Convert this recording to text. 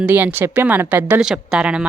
అని చెప్పి మన పెద్దలు చెప్తారనమాట.